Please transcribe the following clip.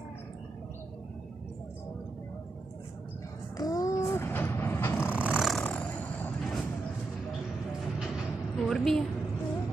और भी है।